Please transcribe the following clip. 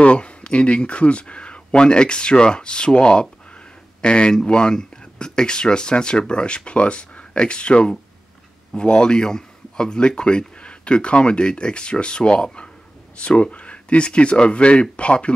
So it includes one extra swab and one extra sensor brush plus extra volume of liquid to accommodate extra swab. So these kits are very popular.